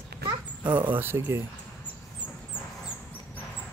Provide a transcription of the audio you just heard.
Ha? Oo, sige.